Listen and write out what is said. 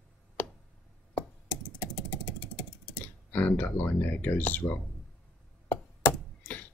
And that line there goes as well.